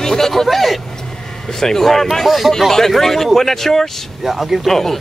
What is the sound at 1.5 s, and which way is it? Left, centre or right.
Speech, centre.